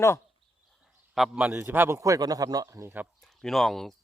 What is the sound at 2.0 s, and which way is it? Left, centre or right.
Speech, right.